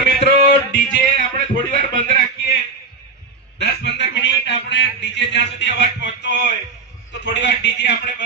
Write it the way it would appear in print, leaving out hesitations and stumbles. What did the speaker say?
મિત્રો, ડીજે આપણે થોડી વાર બંધ રાખીએ, 10-15 મિનિટ. આપણે ડીજે જ્યાં સુધી અવાજ પહોંચતો હોય તો થોડી વાર ડીજે આપણે.